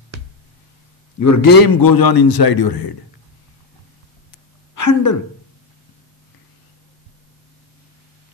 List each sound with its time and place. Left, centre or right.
1.2 s a man's voice: left
4.7 s a woman's voice: left